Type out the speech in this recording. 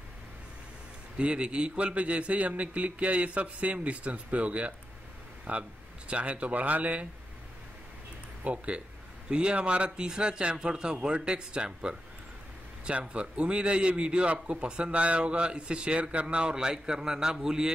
तो ये देखिए इक्वल पे जैसे ही हमने क्लिक किया ये सब सेम डिस्टेंस पे हो गया। आप चाहें तो बढ़ा लें। ओके, तो ये हमारा तीसरा चैम्फर था, वर्टेक्स चैम्फर। उम्मीद है ये वीडियो आपको पसंद आया होगा। इसे शेयर करना और लाइक करना ना भूलिए।